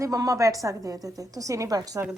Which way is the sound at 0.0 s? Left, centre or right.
Centre.